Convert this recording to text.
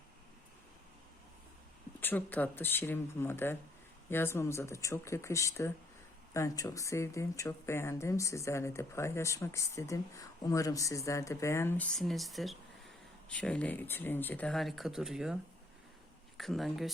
Çok tatlı, şirin bir model. Yazmamıza da çok yakıştı. Ben çok sevdim, çok beğendim. Sizlerle de paylaşmak istedim. Umarım sizler de beğenmişsinizdir. Şöyle ütüleyince de harika duruyor. Yakından göstereyim.